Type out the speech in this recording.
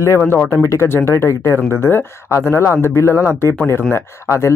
வந்து ஆட்டோமேட்டிக்காக ஜென்ரேட் ஆகிட்டே இருந்தது. அதனால் அந்த பில்லெல்லாம் நான் பே பண்ணியிருந்தேன். அது.